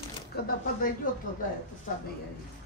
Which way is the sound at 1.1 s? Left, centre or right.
Left.